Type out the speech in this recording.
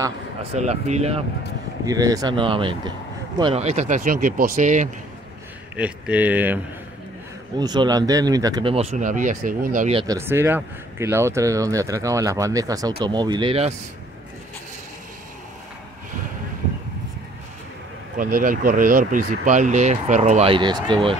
Hacer la fila y regresar nuevamente. Bueno, esta estación que posee un solo andén, mientras que vemos una vía segunda, vía tercera, que la otra es donde atracaban las bandejas automovileras cuando era el corredor principal de Ferrobaires. Que bueno.